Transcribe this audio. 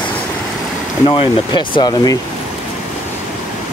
Annoying the piss out of me.